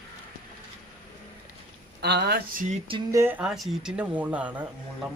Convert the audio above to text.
ആ ഷീറ്റിന്റെ മുകളിലാണ് മുള്ളം.